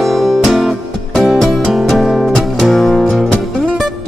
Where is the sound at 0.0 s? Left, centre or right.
Centre.